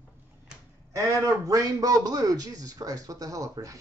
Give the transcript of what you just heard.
And a rainbow blue. Jesus Christ, what the hell, Upper Deck?